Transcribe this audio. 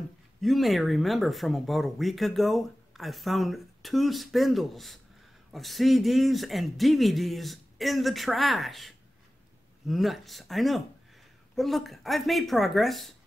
You may remember from about a week ago, I found two spindles of CDs and DVDs in the trash. Nuts, I know. But look, I've made progress.